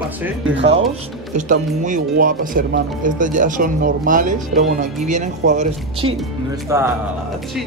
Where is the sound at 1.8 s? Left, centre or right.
Right.